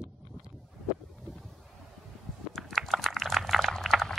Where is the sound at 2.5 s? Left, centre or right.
Centre.